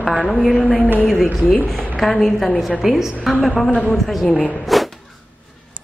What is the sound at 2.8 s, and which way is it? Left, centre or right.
A woman's voice, centre.